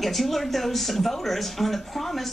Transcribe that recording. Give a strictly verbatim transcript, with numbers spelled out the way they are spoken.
You lured those voters on the promise.